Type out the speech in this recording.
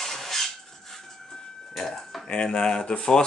Yeah, and the four